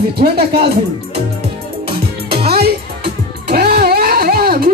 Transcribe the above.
Twende kazi. Ai.